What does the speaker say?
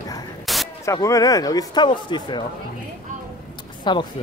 자, 보면은 여기 스타벅스도 있어요. 스타벅스.